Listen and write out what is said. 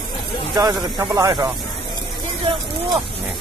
你家这个甜不辣还啥？金针菇。